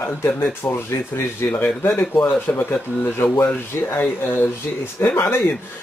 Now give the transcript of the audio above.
انترنت 4G 3G إلى غير ذلك، وشبكة الجوال GSM. عليهم.